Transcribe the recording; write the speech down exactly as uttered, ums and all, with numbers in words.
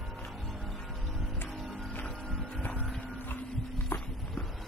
(no speech)